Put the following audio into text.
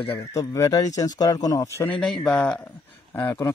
যাবে। তো battery change করার কোনো অপশনই নেই বা কোনো।